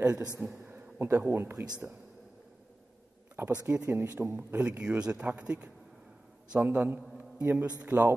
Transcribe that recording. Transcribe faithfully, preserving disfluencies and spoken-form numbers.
Ältesten und der Hohenpriester. Aber es geht hier nicht um religiöse Taktik, sondern ihr müsst glauben,